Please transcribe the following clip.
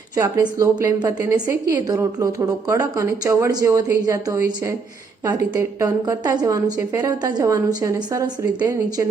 જો આપણે slow flame પર તેને શેકીએ તો રોટલો થોડો કડક અને ચવડ જેવો થઈ જતો હોય છે. આ રીતે ટર્ન કરતા જવાનું છે, ફેરવતા જવાનું છે અને સરસ રીતે નીચેનો